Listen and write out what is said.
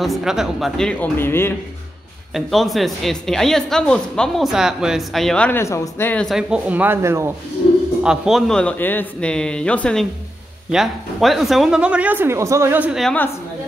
Se trata de compartir y convivir. Entonces, ahí estamos, vamos a, pues, a llevarles a ustedes ahí un poco más de lo a fondo de lo que es de Jocelyn, ¿ya? ¿Cuál es tu segundo nombre, Jocelyn? ¿O solo Jocelyn te llamas?